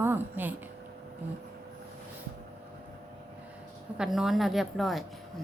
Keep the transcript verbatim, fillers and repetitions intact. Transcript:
องนี่ อืม พากันนอนแล้วเรียบร้อย